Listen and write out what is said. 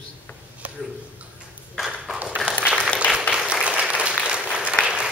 Truth.